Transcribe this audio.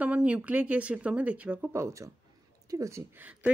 ତମ nucleic acid ତୁମେ ଦେଖିବାକୁ ପାଉଛ, ଠିକ୍ ଅଛି। ତ।